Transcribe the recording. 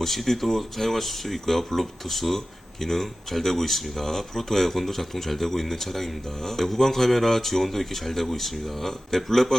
CD도 사용하실 수 있고요. 블루투스 기능 잘 되고 있습니다. 프로토 에어컨도 작동 잘 되고 있는 차량입니다. 네, 후방 카메라 지원도 이렇게 잘 되고 있습니다. 네, 블랙박스.